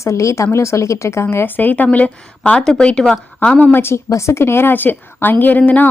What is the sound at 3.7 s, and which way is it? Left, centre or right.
A woman's voice, left.